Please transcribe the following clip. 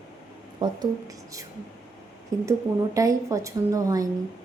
কত কিছু, কিন্তু কোনোটাই পছন্দ হয়নি।